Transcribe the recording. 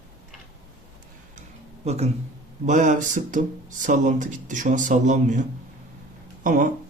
Bakın bayağı bir sıktım. Sallantı gitti. Şu an sallanmıyor. Ama